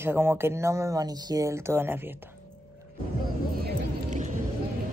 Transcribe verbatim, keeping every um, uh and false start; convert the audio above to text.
Como que no me manejé del todo en la fiesta.